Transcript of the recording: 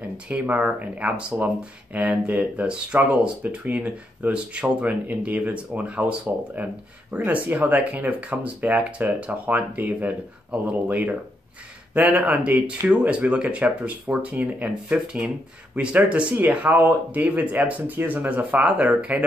and Tamar and Absalom and the struggles between those children in David's own household. And we're going to see how that kind of comes back to haunt David a little later. Then on day 2, as we look at chapters 14 and 15, we start to see how David's absenteeism as a father kind